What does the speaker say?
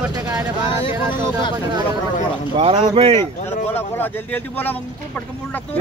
12 रुपये. बोला बोला, जल्दी जल्दी बोला, मग पटकन बोलून टाकतो.